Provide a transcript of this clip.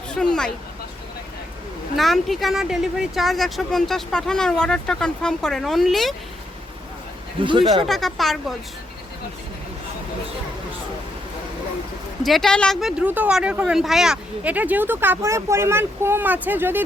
Option নাই। নাম, ঠিকানা, ডেলিভারি চার্জ 150 পাঠান আর অর্ডারটা কনফার্ম করেন। অনলি 200 টাকা পার গজ। যেটাই লাগবে দ্রুত অর্ডার করবেন। ভাইয়া, এটা যেহেতু কাপড়ের পরিমাণ কম আছে, যদি